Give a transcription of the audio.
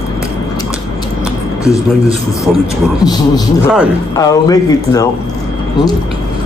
Please make this food for me tomorrow. Hi. I will make it now.